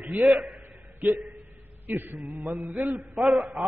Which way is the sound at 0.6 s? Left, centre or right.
Right.